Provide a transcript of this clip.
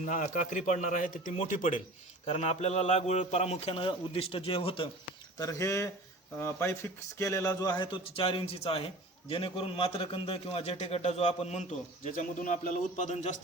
काकरी पडणार आहे तर ती मोठी पडेल. कारण आपल्याला लागवड प्रामुख्यानं उद्दिष्ट जे होतं तर हे पाईप फिक्स केलेला जो आहे तो 4 इंचीचा आहे, जेणेकरून मात्रकंद किंवा जेठेगड्डा जो आपण म्हणतो ज्याच्यामधून आपल्याला उत्पादन जास्त.